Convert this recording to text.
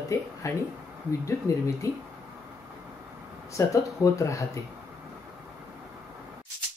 आणि विद्युत निर्मिती सतत होत राहते.